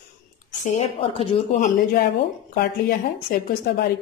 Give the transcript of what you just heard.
सेब और खजूर को हमने जो है वो काट लिया है। सेब को इसका बारीक।